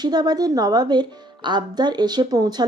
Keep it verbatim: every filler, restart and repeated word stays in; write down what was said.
মুর্শিদাবাদের নবাবের আবদার এসে পৌঁছাল।